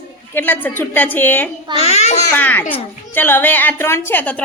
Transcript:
કેટલા છૂટા છે? પાંચ. ચલો, હવે આ ત્રણ છે તો.